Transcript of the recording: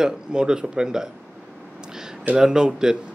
Modus operandi. And I note that.